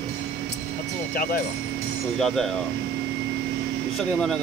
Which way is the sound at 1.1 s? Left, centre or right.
Left.